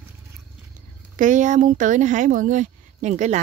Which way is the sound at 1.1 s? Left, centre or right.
Right.